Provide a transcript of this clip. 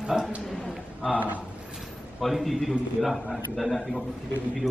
Ha? Ha. Kualiti tidur kita lah. Ha, kita nak tengok kita punya tidur.